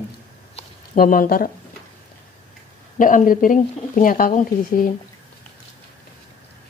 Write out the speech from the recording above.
Nggak motor. Udah ambil piring punya kakung di sini.